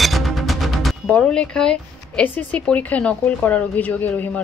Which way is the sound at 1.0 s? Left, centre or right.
Centre.